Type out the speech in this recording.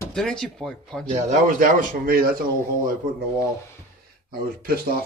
Didn't you like punch? Yeah, that was for me. That's an old hole I put in the wall. I was pissed off.